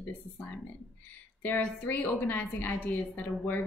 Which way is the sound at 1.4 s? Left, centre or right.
Left.